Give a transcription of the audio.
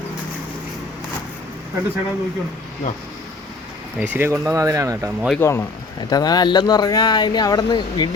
രണ്ട് സൈഡാ നോക്കിക്കോണം. മേശിരിയെ കൊണ്ടുവന്ന അതിനാണ് കേട്ടോ, നോക്കിക്കോണം. മറ്റേ അല്ലെന്ന് പറഞ്ഞാൽ ഇനി അവിടെ നിന്ന്.